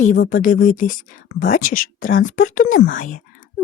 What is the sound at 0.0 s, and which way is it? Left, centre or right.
Speech, left.